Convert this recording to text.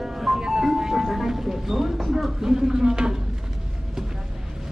一歩下がってもう一度触れてください。